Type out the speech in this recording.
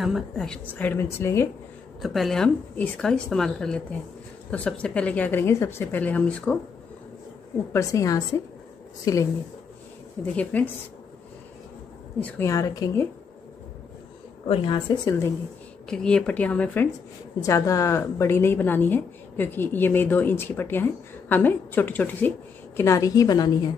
हम साइड में सिलेंगे तो पहले हम इसका इस्तेमाल कर लेते हैं। तो सबसे पहले क्या करेंगे, सबसे पहले हम इसको ऊपर से यहाँ से सिलेंगे। ये देखिए फ्रेंड्स, इसको यहाँ रखेंगे और यहाँ से सिल देंगे, क्योंकि ये पट्टियाँ हमें फ्रेंड्स ज़्यादा बड़ी नहीं बनानी है, क्योंकि ये मेरी 2 इंच की पट्टियाँ हैं, हमें छोटी छोटी सी किनारी ही बनानी है।